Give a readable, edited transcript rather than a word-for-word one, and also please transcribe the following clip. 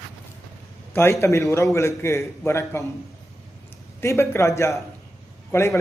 தாய் தமிழ் உறவுகளுக்கு வணக்கம். தீபக் ராஜா கொலை.